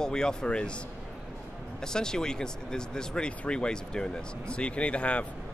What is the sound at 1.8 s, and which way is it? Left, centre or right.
Speech, centre.